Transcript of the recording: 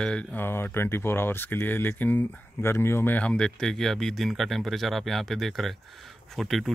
24 hours के लिए। लेकिन गर्मियों में हम देखते हैं कि अभी दिन का टेम्परेचर आप यहाँ पे देख रहे हैं 42।